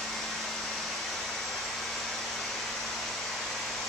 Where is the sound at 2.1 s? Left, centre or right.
Centre.